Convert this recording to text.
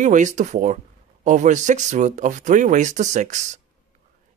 Raised to 4 over 6 root of 3 raised to 6.